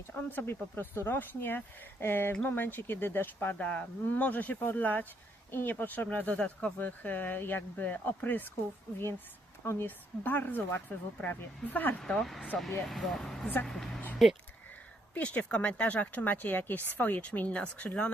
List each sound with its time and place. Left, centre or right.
0.1 s speech: left
3.6 s speech: centre
9.6 s speech: left
11.9 s speech: centre
15.1 s speech: centre